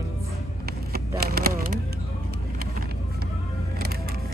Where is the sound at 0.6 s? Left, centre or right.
Right.